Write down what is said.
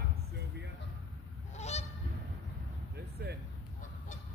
Sylvia. Listen.